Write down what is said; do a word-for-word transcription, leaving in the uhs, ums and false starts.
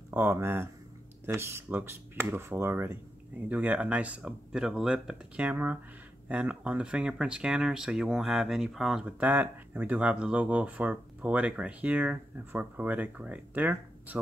Oh man, this looks beautiful already. And you do get a nice a bit of a lip at the camera and on the fingerprint scanner, so you won't have any problems with that. And we do have the logo for Poetic right here and for Poetic right there. So